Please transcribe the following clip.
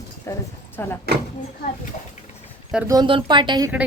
तर चला, तर दोन दोन पाट्या इकडे.